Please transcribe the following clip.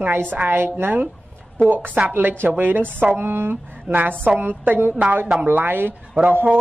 ថ្ងៃស្អែកហ្នឹង ពួកក្សត្រលិច្ឆវីហ្នឹងសុំណា សុំទិញដោយតម្លៃរហូត។